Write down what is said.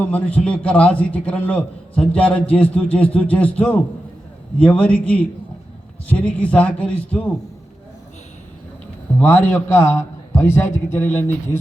మనుషుల యొక్క రాశి చక్రంలో సంచారం చేస్తూ చేస్తూ చేస్తూ ఎవరికి శనికి సహకరిస్తూ వారి యొక్క పైశాచిక చర్యలన్నీ చేస్తూ.